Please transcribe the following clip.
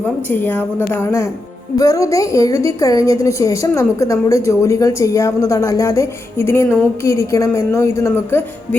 ചെയ്യാവുന്നതാണ്. വെറുതെ എഴുതി കഴിഞ്ഞതിനു ശേഷം നമുക്ക് നമ്മുടെ ജോലികൾ ചെയ്യാവുന്നതാണ്. അല്ലാതെ ഇതിനെ നോക്കിയിരിക്കണമെന്നോ ഇത് നമുക്ക്